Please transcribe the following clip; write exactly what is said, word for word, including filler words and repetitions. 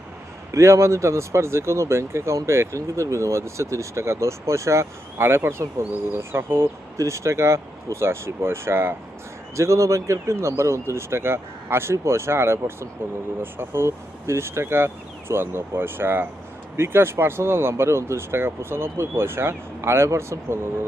Riya money transfer যে কোনো bank অ্যাকাউন্টে এক রিঙ্গিতের বিনিময়ে দিচ্ছে তিরিশ টাকা দশ পয়সা, আড়াই পার্সেন্ট প্রণোদনা সহ তিরিশ টাকা পঁচাশি পয়সা। যে কোনো ব্যাংকের পিন নাম্বারে উনত্রিশ টাকা আশি পয়সা, আড়াই পার্সেন্ট প্রণোদনা সহ তিরিশ টাকা চুয়ান্ন পয়সা। বিকাশ পার্সোনাল নাম্বারে উনত্রিশ টাকা পঁচানব্বই পয়সা, আড়াই পার্সেন্ট প্রণোদনা।